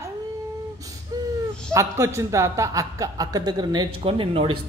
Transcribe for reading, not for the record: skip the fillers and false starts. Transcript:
అక్క వచ్చిన తర్వాత అక్క దగ్గర నేర్చుకొని నిన్ను ఓడిస్తా.